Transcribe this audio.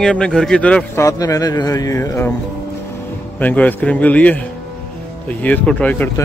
अपने घर की तरफ। साथ में मैंने जो है ये mango ice cream भी ली है, तो ये इसको ट्राई करते हैं।